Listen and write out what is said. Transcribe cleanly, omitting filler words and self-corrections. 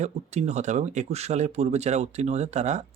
উত্তীর্ণ হতে হবে এবং 21 সালের পূর্বে যারা উত্তীর্ণ হতেন তারা।